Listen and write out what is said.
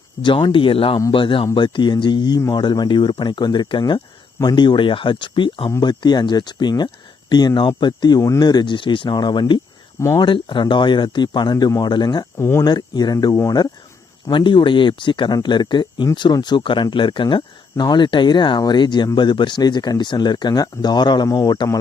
ஜாண்டியரில் 5055 இ model வண்டி விற்பனைக்கு வந்திருக்காங்க. வண்டியுடைய ஹெச்பி 55 ஹெச்பிங்க. TN 41 registration ஆன வண்டி. மாடல் 2012 மாடலுங்க. ஓனர் இரண்டு ஓனர். வண்டியுடைய எஃப்சி கரண்ட்டில் இருக்குது. இன்சூரன்ஸும் கரண்ட்டில் இருக்குங்க. நாலு டயரு ஆவரேஜ் 80% கண்டிஷனில் இருக்குங்க. தாராளமாக ஓட்டம்.